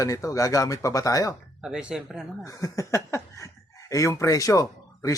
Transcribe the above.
Nito, gagamit pa ba tayo? Abay, siyempre naman. Eh yung presyo,